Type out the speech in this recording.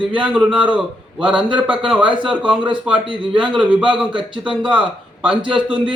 దివ్యాంగులు ఉన్నారో వారందరి పక్కన వైఎస్ఆర్ కాంగ్రెస్ పార్టీ దివ్యాంగుల విభాగం ఖచ్చితంగా పనిచేస్తుంది.